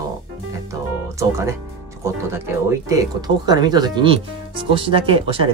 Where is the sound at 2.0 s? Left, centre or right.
Centre.